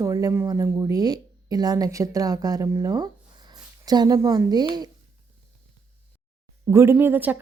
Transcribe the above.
చూడలేము మనం గుడి ఇలా నక్షత్ర ఆకారంలో చాలా బాగుంది. గుడి మీద.